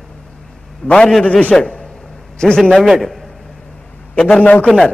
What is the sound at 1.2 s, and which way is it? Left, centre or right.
Speech, left.